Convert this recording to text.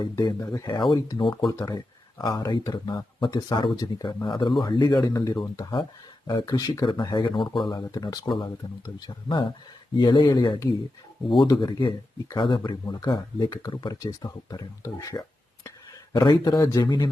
ಇದ್ದೆ ಎಂದಾಗ ಯಾವ ರೀತಿ ನೋಡ್ಕೊಳ್ತಾರೆ ಆ ರೈತರನ್ನ ಮತ್ತೆ ಸಾರ್ವಜನಿಕರನ್ನ, ಅದರಲ್ಲೂ ಹಳ್ಳಿಗಾಡಿನಲ್ಲಿರುವಂತಹ ಕೃಷಿಕರನ್ನ ಹೇಗೆ ನೋಡ್ಕೊಳ್ಳಲಾಗುತ್ತೆ, ನಡ್ಸ್ಕೊಳ್ಳಲಾಗುತ್ತೆ ಅನ್ನುವಂಥ ವಿಚಾರನ ಎಳೆ ಎಳೆಯಾಗಿ ಓದುಗರಿಗೆ ಈ ಕಾದಂಬರಿ ಮೂಲಕ ಲೇಖಕರು ಪರಿಚಯಿಸ್ತಾ ಹೋಗ್ತಾರೆ ಅನ್ನುವಂಥ ವಿಷಯ. ರೈತರ ಜಮೀನಿನ.